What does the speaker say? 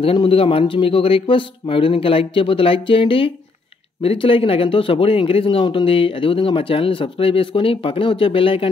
అందుకని ముందుగా మా నుంచి మీకు ఒక రిక్వెస్ట్, మా వీడియోని ఇంకా లైక్ చేయకపోతే లైక్ చేయండి. మీరు ఇచ్చే లైక్ నాకు ఎంతో సపోర్ట్ ఎంకరేజింగ్గా ఉంటుంది. అదేవిధంగా మా ఛానల్ని సబ్స్క్రైబ్ చేసుకొని పక్కనే వచ్చే బెల్ ఐకాన్.